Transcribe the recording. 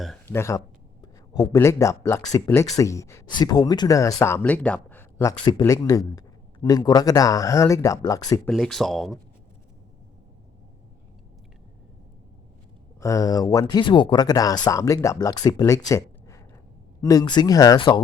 นะครับ6เป็นเลขดับหลัก 10 เป็นเลข 4 16 มิถุนา3เลขดับหลัก 10 เป็นเลข 1 1 กรกฎาคม5เลขดับหลัก 10 เป็นเลข 2วันที่ 16 กรกฎาคม3เลขดับหลัก 10 เป็นเลข 7 1 สิงหา2